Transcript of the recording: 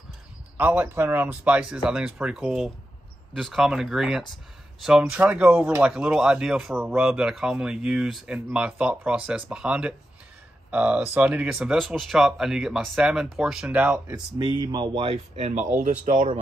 I like playing around with spices. I think it's pretty cool. Just common ingredients. So I'm trying to go over like a little idea for a rub that I commonly use and my thought process behind it. So I need to get some vegetables chopped. I need to get my salmon portioned out. It's me, my wife, and my oldest daughter.